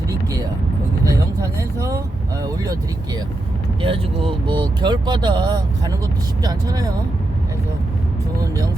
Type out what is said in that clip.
드릴게요. 거기다 영상해서 올려드릴게요. 그래가지고 뭐 겨울바다 가는 것도 쉽지 않잖아요. 그래서 좋은 영상.